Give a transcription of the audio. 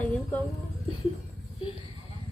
Cũng.